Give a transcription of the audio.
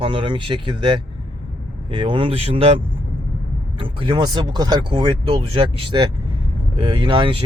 Panoramik şekilde. Onun dışında kliması bu kadar kuvvetli olacak. İşte yine aynı şekilde.